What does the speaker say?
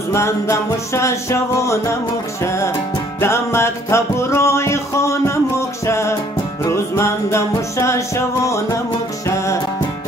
منده موشه شوانه موکشه، ده مکتب و رای خانه موکشه. روز منده موشه شوانه موکشه.